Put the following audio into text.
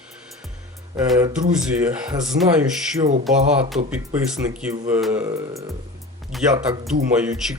Друзі, знаю, що багато підписників, я так думаю, чекають.